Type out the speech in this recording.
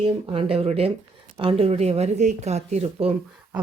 ஆண்டவருடைய வருகை காத்திருப்போம்.